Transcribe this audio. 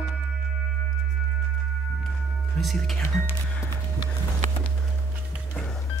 Let me see the camera.